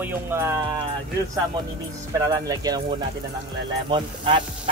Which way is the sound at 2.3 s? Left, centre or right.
Centre.